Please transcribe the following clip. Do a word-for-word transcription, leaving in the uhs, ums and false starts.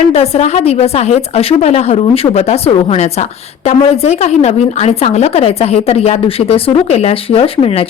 दसरा हा दिवस आहेच अशुभाला हरवून शुभता सुरू होण्याचा. त्यामुळे जे काही नवीन आणि चांगलं करायचं आहे, तर या दिवशी ते सुरू केल्यास यश मिळण्याची.